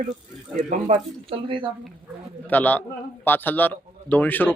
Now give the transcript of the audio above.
त्याला 5200.